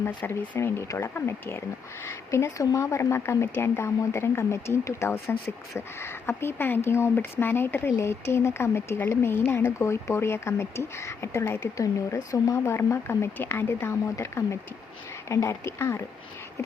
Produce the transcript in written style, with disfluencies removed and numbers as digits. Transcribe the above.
സർവീസിന് വേണ്ടിയിട്ടുള്ള കമ്മിറ്റിയായിരുന്നു. പിന്നെ Suma Varma Committee and Damodaran Committee in 2006. അപ്പോൾ ഈ ബാങ്കിങ് ഓംബുഡ്സ്മാനായിട്ട് റിലേറ്റ് ചെയ്യുന്ന കമ്മിറ്റികൾ മെയിനാണ് ഗോയ്പോറിയ committee 1990, Suma Varma Committee and Damodar Committee 2006.